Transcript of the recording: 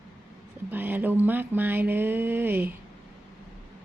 สบายอารมณ์มากมายเลย